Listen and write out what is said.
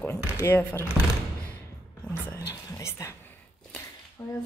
Con Jeffer. Vamos a ver, ahí está.